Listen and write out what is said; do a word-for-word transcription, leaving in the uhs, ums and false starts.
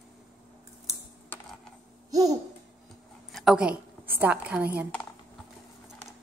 Okay, stop, Callahan.